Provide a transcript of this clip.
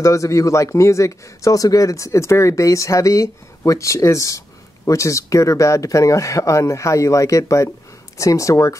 For those of you who like music, it's also good. It's very bass heavy, which is good or bad depending on how you like it, but it seems to work.